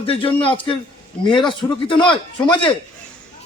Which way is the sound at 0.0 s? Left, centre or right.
Centre.